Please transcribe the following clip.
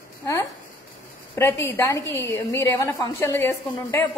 ప్రతి దానికి మీరేమైనా ఫంక్షన్లు చేసుకుంటుంటే.